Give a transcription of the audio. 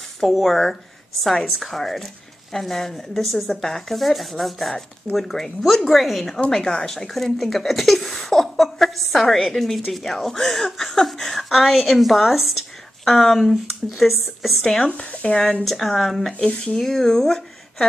A4 size card. And then this is the back of it. I love that wood grain. Wood grain! Oh my gosh, I couldn't think of it before. Sorry, I didn't mean to yell. I embossed this stamp, and if you have